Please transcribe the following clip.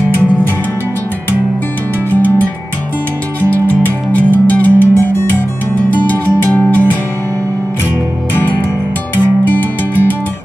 (no speech)